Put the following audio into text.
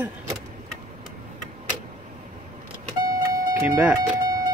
Came back.